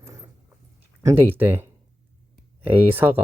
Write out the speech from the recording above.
근데 이때 A4가